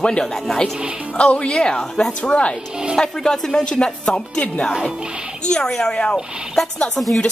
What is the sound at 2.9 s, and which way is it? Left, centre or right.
Speech, centre.